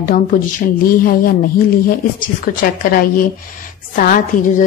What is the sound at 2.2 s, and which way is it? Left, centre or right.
Speech, left.